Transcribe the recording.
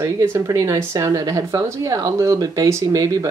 So you get some pretty nice sound out of headphones. Yeah, a little bit bassy maybe, but